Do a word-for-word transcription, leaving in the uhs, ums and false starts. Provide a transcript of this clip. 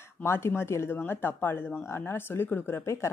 மாற்றி மாற்றி எழுதுவாங்க, தப்பாக எழுதுவாங்க. அதனால் சொல்லிக் கொடுக்குறப்ப.